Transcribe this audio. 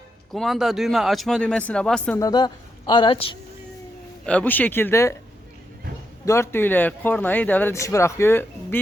Kumanda düğme açma düğmesine bastığında da araç bu şekilde dörtlüyle kornayı devre dışı bırakıyor.